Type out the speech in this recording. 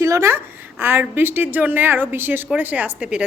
না, আর বৃষ্টির জন্যে আরও বিশেষ করে সে আসতে পেরে।